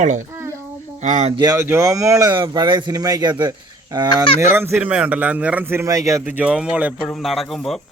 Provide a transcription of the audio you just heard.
ആ ജോമോള് പഴയ സിനിമയ്ക്കകത്ത്, നിറം സിനിമയുണ്ടല്ലോ, ആ നിറം സിനിമയ്ക്കകത്ത് ജോമോൾ എപ്പോഴും നടക്കുമ്പോൾ.